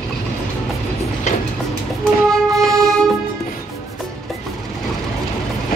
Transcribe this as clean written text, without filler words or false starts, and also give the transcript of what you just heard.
(no speech)